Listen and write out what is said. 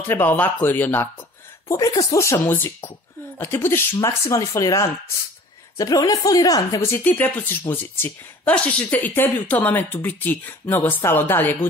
Treba ovako ili onako. Publika sluša muziku, a ti budeš maksimalni folirant. Zapravo ne folirant, nego se i ti prepustiš muzici. Baš će i tebi u tom momentu biti mnogo stalo da li je.